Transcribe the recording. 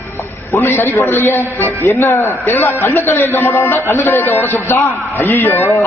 ஒண்ணும் சரிப்படலையே. என்ன? எல்லாம் கள்ளு கடையை மாட்டோம்டா, கள்ளு கடையை உடச்சு விட்டான். ஐயோ.